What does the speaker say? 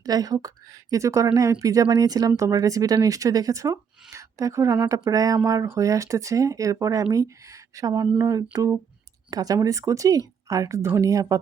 যাই হোক, কিছু করার নেই, আমি পিৎজা বানিয়েছিলাম, তোমরা রেসিপিটা নিশ্চয়ই দেখেছো। দেখো রান্নাটা প্রায় আমার হয়ে আসতেছে। এরপরে আমি সামান্য একটু কাঁচামরিচ কুচি আর একটু ধনিয়া পাতা।